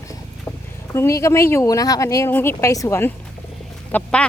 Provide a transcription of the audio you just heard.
ลุงนี้ก็ไม่อยู่นะคะ วันนี้ลุงนี้ไปสวน กับป้า